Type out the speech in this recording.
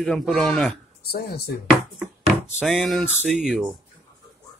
You done put on there? Sand and seal. Sand and seal.